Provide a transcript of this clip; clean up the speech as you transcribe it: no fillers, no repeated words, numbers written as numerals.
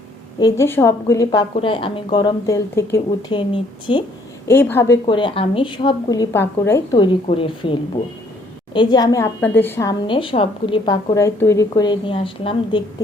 এই যে সবগুলি পাকোড়াই আমি গরম তেল থেকে উঠিয়ে নিচ্ছি। এইভাবে করে আমি সবগুলি পাকোড়াই তৈরি করে ফেলবো। এই যে আমি আপনাদের সামনে সবগুলি পাকোড়াই তৈরি করে নিয়ে আসলাম। দেখতে।